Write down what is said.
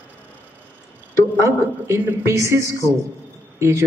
तो अब इन पीसेस को, ये जो